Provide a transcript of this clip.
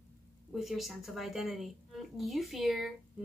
With your sense of identity. You fear.